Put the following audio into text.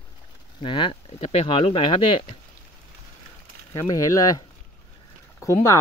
นะฮะจะไปห่อลูกไหนครับนี่ ยังไม่เห็นเลย คุ้มเปล่า?